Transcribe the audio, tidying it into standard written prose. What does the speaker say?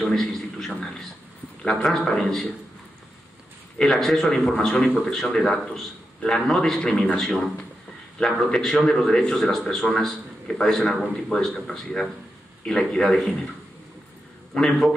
Institucionales, la transparencia, el acceso a la información y protección de datos, la no discriminación, la protección de los derechos de las personas que padecen algún tipo de discapacidad y la equidad de género. Un enfoque